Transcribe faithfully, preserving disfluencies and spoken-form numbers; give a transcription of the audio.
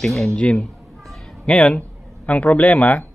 Engine. Ngayon, ang problema,